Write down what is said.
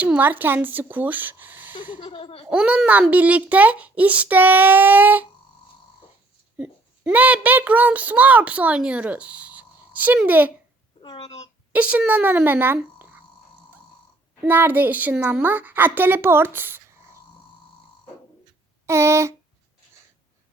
Var. Kendisi kuş. Onunla birlikte işte ne Backrooms Warps oynuyoruz. Şimdi ışınlanalım hemen. Nerede ışınlanma? Ha, teleport.